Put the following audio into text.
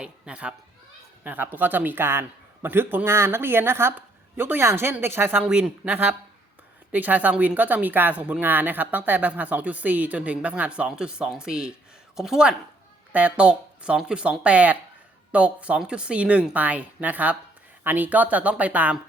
นะครับ ก็จะมีการบันทึกผลงานนักเรียนนะครับ ยกตัวอย่างเช่น เด็กชายซังวินนะครับ เด็กชายซังวินก็จะมีการส่งผลงานนะครับ ตั้งแต่แบบฝึกหัด 2.4 จนถึงแบบฝึกหัด 2.24 ครบถ้วน แต่ตก 2.28 ตก 2.41 ไปนะครับ อันนี้ก็จะต้องไปตาม